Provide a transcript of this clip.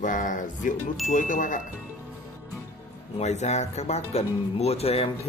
Và rượu nút chuối các bác ạ. Ngoài ra các bác cần mua cho em thêm.